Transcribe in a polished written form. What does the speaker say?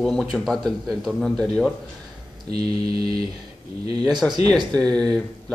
Hubo mucho empate el torneo anterior y es así, la